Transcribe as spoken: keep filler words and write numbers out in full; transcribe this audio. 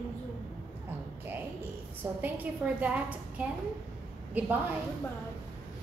Zoom. Okay. So thank you for that, Ken. Goodbye. Goodbye.